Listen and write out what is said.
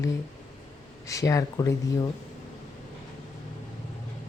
Share করে দিও।